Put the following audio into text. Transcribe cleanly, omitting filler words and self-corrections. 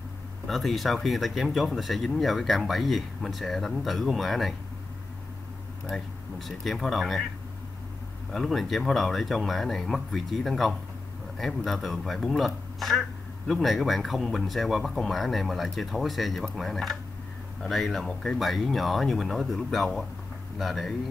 Đó thì sau khi người ta chém chốt, người ta sẽ dính vào cái cạm bẫy gì, mình sẽ đánh tử con mã này. Đây, mình sẽ chém pháo đầu ngay. Ở lúc này chém pháo đầu để cho mã này mất vị trí tấn công, ép người ta tượng phải búng lên. Lúc này các bạn không bình xe qua bắt con mã này mà lại chơi thối xe về bắt mã này. Ở đây là một cái bẫy nhỏ như mình nói từ lúc đầu á, là để.